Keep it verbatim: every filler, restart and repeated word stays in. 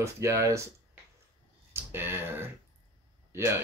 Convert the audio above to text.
Guys. And yeah.